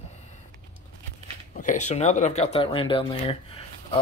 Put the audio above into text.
Okay, so now that I've got that ran down there,